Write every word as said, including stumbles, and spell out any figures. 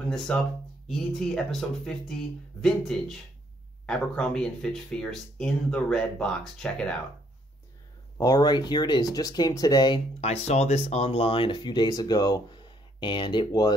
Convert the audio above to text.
This up, E D T episode fifty, vintage Abercrombie and Fitch Fierce in the red box. Check it out. All right, here it is. Just came today. I saw this online a few days ago, and it was